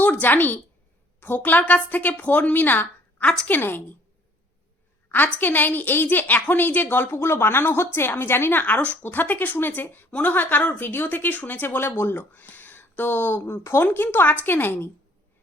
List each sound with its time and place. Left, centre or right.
0.0 s speech: left
5.0 s a sound: left
5.4 s speech: left
8.6 s speech: left
10.8 s speech: left
11.1 s speech: left
13.4 s speech: left
13.8 s speech: left